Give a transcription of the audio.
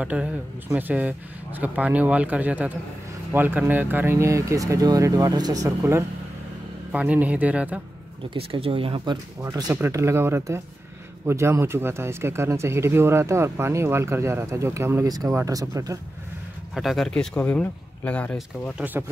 Water है उसमें से इसका पानी वाल कर जाता था। वाल करने का कारण ये है कि इसका जो रेड वाटर से सर्कुलर पानी नहीं दे रहा था, जो कि इसका जो यहाँ पर वाटर सेपरेटर लगा हुआ रहता है वो जाम हो चुका था। इसके कारण से हीट भी हो रहा था और पानी वाल कर जा रहा था, जो कि हम लोग इसका वाटर सेपरेटर हटा करके इसको अभी हम लोग लगा रहे हैं। इसका वाटर सेपरेटर।